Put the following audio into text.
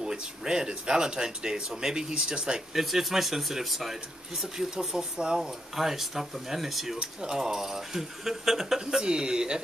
It's red, it's Valentine's Day, so maybe he's just like... It's my sensitive side. He's a beautiful flower. I stop the madness, you. Aw. Easy.